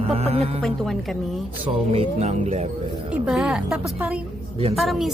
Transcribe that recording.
Pag nagkukwentuhan kami, Soulmate ng level. Iba. Tapos parang Yan, parang.